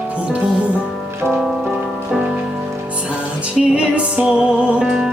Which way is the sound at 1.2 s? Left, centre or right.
Centre.